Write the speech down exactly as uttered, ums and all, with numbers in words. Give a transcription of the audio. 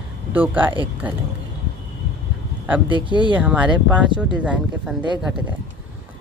दो का एक करेंगे। अब देखिए ये हमारे पांचों डिज़ाइन के फंदे घट गए।